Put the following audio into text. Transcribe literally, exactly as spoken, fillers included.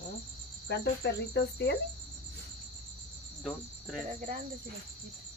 ¿Cuántos perritos tiene? Dos, tres. Tres grandes y los chiquitos.